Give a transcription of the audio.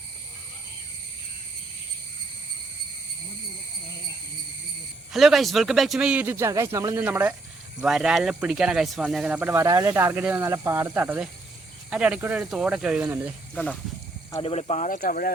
Hello guys, welcome back to my YouTube channel. Guys, നമ്മളിന്ന് നമ്മുടെ വരാലിനെ പിടിക്കാനാണ് guys വന്നേക്കുന്നത്. അപ്പോൾ വരാലിനെ ടാർഗറ്റ് ചെയ്യുന്ന നല്ല പാടത്താട്ടോ. അതെ, അതിന്റെ ഇടയ്ക്കൂടെ ഒരു തോടൊക്കെ ഒഴുകുന്നുണ്ട്. ദേ, കണ്ടോ, അടിപൊളി പാടമൊക്കെ അവിടെ.